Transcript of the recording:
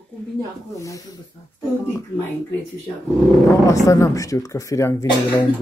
Cum vine acolo, mai trebuie să... Un pic mai încrețiș și acolo. Nu, asta n-am știut că fireang vine de la un.